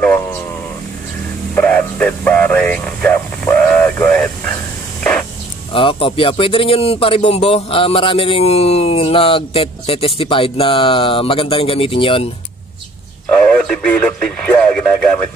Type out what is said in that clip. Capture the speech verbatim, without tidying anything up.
Anong branded pareng Champ? Uh, go ahead. Oh, kopya. Pwede rin yun, pare Bombo. Ah, marami ring nag-testified na maganda rin gamitin yon. Oo, develop din siya. Ginagamit.